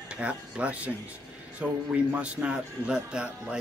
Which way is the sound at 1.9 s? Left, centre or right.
Centre.